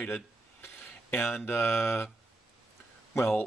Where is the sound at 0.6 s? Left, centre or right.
Left.